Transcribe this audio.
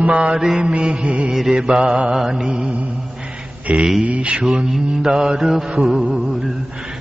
তোমার মেহেরবানি এই সুন্দর ফুল।